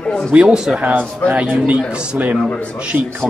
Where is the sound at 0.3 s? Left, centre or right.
Right.